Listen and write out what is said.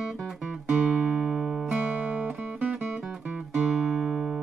(no speech)